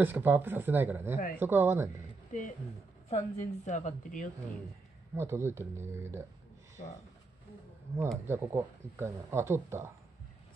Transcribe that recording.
しかパワーアップさせないからね。はい。そこは合わないんだね。で、3000ずつ上がってるよっていう。うん。まあ届いてるね、余裕で。まあ、じゃあここ、1回目。あ、通った。